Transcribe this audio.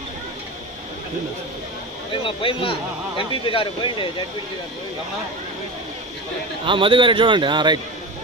MPP గారు పోయింది, ZPT గారు. మధు గారు చూడండి. రైట్.